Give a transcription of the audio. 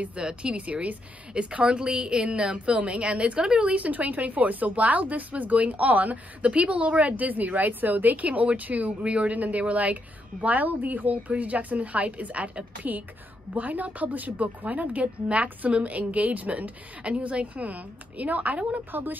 The TV series, is currently in filming, and it's going to be released in 2024. So while this was going on, the people over at Disney, right, so they came over to Riordan and they were like, while the whole Percy Jackson hype is at a peak, why not publish a book? Why not get maximum engagement? And he was like, you know, I don't want to publish